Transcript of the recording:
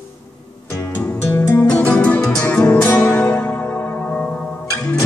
(no speech)